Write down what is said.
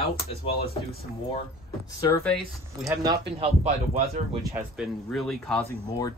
Out, as well as do some more surveys. We have not been helped by the weather, which has been really causing more